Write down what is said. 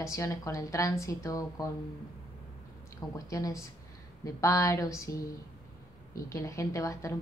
Con el tránsito, con cuestiones de paros y que la gente va a estar un